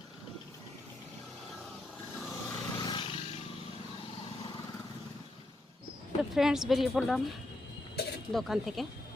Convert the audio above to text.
তো ফ্রেন্ডস, বেরিয়ে পড়লাম দোকান থেকে।